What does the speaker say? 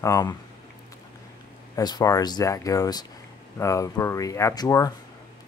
As far as that goes, app drawer.